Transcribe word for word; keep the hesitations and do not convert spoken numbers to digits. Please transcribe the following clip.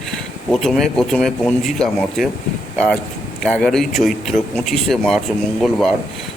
প্রথমে প্রথমে পঞ্জিকা মতে আজ এগারোই চৈত্র পঁচিশে মার্চ মঙ্গলবার।